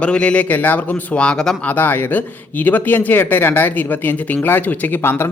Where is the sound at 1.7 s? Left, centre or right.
Left.